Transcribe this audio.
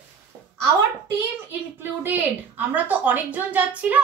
Our team included, আমরা তো অনেকজন যাচ্ছিলাম।